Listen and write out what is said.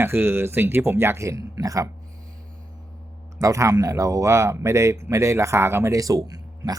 คือสิ่งที่ผมอยากเห็นนะครับ เราทำเนี่ยเราก็ไม่ได้ราคาก็ไม่ได้สูงนะ